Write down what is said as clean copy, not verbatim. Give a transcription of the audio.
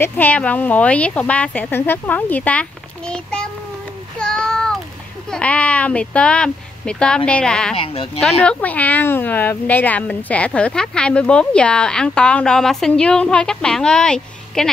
Tiếp theo bạn muội với cậu ba sẽ thưởng thức món gì ta? Mì tôm khô. Wow, mì tôm. Mì tôm đây là có nước mới ăn. Đây là mình sẽ thử thách 24 giờ ăn toàn đồ mà sinh dương thôi các bạn ơi. Cái này.